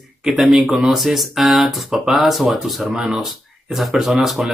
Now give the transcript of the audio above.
Que también conoces a tus papás o a tus hermanos, esas personas con las